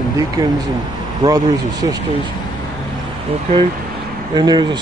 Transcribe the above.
And deacons and brothers and sisters. Okay? And there's a